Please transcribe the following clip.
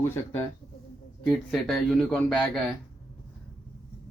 बघू शकताय, kit set आहे, युनिकॉर्न बॅग आहे.